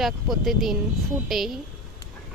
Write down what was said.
শাক প্রতিদিন ফুটেই।